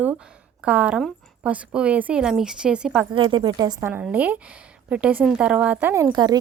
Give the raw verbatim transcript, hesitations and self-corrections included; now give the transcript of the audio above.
కారం, పసుపు వేసి ఇలా మిక్స్ చేసి పక్కకైతే పెట్టేస్తానండి. పెట్టేసిన తర్వాత నేను కర్రీ.